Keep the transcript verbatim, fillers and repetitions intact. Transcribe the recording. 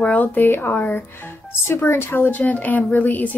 World. They are super intelligent and really easy.